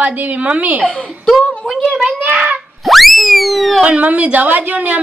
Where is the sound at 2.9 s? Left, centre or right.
Centre.